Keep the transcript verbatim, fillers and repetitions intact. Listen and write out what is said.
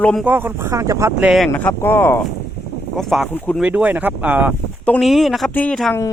ลมก็ค่อนข้างจะพัดแรงนะครับ ก็ ก็ฝากคุณคุณไว้ด้วยนะครับอ่าตรงนี้นะครับที่ทาง